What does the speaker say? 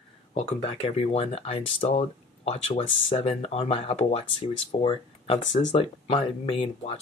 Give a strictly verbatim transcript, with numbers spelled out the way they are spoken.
Welcome back everyone. I installed watch O S seven on my Apple Watch Series four. Now this is like my main watch.